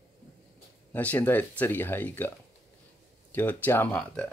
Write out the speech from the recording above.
那现在这里还有一个，就加码的。